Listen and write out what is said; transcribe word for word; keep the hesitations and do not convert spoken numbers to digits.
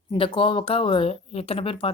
இந்த கோவக்காய் எத்தனை பேர் பார்த்து.